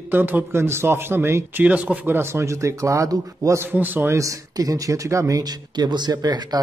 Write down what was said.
Tanto o fabricante de software também tira as configurações de teclado ou as funções que a gente tinha antigamente, que é você apertar.